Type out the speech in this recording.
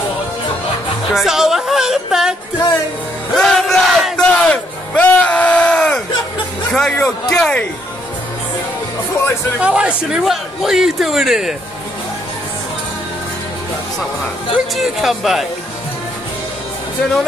So I had a bad day. Craig, you're gay! Oh, actually, what are you doing here? When do you come back? Is anyone